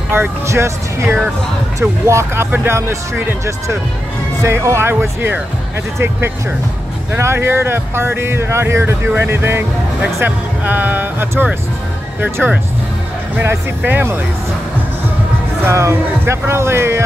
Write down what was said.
Are just here to walk up and down the street and just to say, oh, I was here, and to take pictures. They're not here to party, they're not here to do anything except a tourist. They're tourists. I mean, I see families. So it's definitely